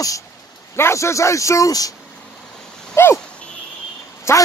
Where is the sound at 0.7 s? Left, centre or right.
Left.